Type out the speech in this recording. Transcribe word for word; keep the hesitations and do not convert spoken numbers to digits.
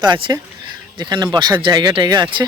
আছে, যেখানে বসার জায়গা টায়গা আছে।